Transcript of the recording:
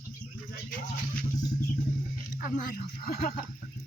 અમારો.